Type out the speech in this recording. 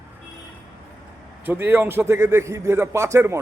যদি এই অংশ থেকে দেখি, 2005-এর।